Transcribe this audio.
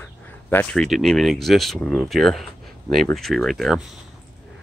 That tree didn't even exist when we moved here. Neighbor's tree right there.